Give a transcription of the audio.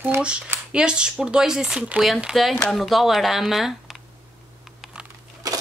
Estes por 2,50, então no Dollarama.